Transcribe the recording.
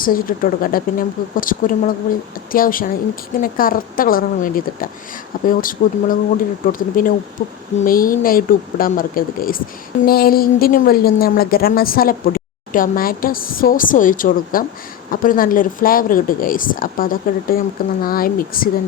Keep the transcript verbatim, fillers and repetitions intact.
വെച്ചിട്ട് ഇട്ട് കൊടുക്കാം. പിന്നെ നമുക്ക് കുറച്ച് കുരുമുളക് പൊടി അത്യാവശ്യമാണ്. എനിക്കിങ്ങനെ കറുത്ത കളറാണ് വേണ്ടിയത് കേട്ടോ. അപ്പോൾ ഞാൻ കുറച്ച് കുരുമുളകും കൂടി ഇട്ട് കൊടുത്തിട്ടുണ്ട്. പിന്നെ ഉപ്പ്, മെയിനായിട്ട് ഉപ്പിടാൻ മറക്കരുത് ഗൈസ്. പിന്നെ എന്തിനും വെല്ലുന്ന നമ്മളെ ഗരം മസാലപ്പൊടി, ടൊമാറ്റോ സോസ് ഒഴിച്ച് കൊടുക്കാം. അപ്പോൾ നല്ലൊരു ഫ്ലേവർ കിട്ടും ഗൈസ്. അപ്പോൾ അതൊക്കെ ഇട്ടിട്ട് നമുക്ക് നന്നായി മിക്സ് ചെയ്ത്.